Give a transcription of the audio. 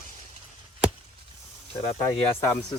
तर आता हे असं आमचं.